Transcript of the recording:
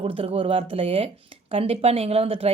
கொடுத்துருக்கு ஒரு வாரத்திலேயே. கண்டிப்பாக நீங்களும் வந்து ட்ரை.